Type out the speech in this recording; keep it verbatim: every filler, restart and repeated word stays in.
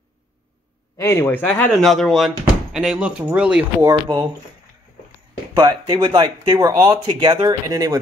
Anyways, I had another one, and they looked really horrible. But they would like, they were all together, and then they would